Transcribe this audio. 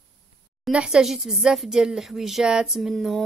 أنا احتاجيت بزاف ديال الحويجات منهم.